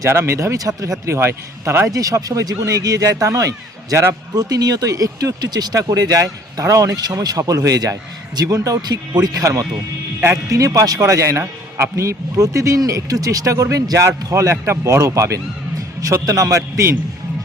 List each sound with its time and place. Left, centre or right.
0.0 s speech: right
1.9 s speech: right
4.4 s speech: right